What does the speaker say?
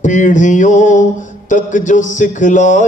पीढ़ियों तक जो सिखला।